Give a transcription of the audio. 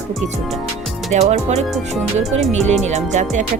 কিছুটা। দেওয়ার পরে খুব সুন্দর করে মিলিয়ে নিলাম যাতে একটা